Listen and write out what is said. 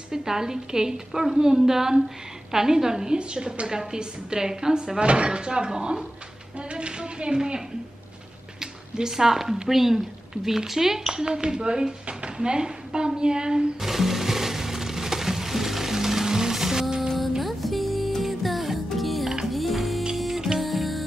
Spitali Kate për hundën. Tani do nis që të përgatis drekën, se vajti goxha vonë. Edhe këtu kemi disa brinjë viçi që do t'i bëj me bamje. Não só na vida que a vida.